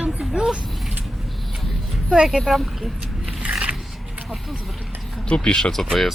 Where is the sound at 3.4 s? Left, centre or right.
Centre.